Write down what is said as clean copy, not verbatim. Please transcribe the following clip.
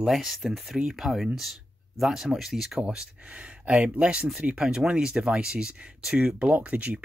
Less than £3, that's how much these cost. Less than £3, one of these devices to block the